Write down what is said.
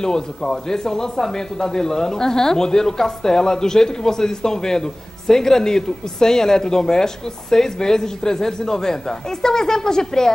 Maravilhoso, Cláudia. Esse é o lançamento da Delano, modelo Castella, do jeito que vocês estão vendo, sem granito, sem eletrodomésticos, 6 vezes de 390. Estão exemplos de preço.